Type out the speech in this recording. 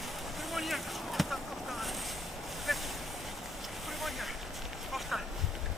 Put him on here. Off that. Put him on here. Off that.